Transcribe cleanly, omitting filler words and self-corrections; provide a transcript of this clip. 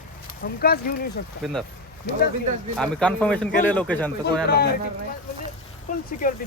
हमखास घेऊन येऊ शकता. बिंदास. आम्ही कन्फर्मेशन केले लोकेशनचं, कोण येणार नाही. म्हणजे फुल सिक्युरिटी.